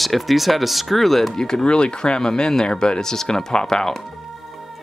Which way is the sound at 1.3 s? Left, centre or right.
Centre.